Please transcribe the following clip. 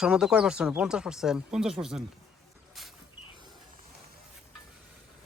মধ্যে কয় পার্সেন্ট? 50%। 50%।